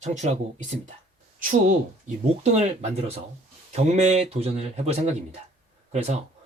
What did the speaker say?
창출하고 있습니다. 추후 이 목돈을 만들어서 경매에 도전을 해볼 생각입니다. 그래서